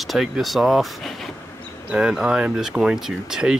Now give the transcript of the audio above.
Take this off, and I am just going to take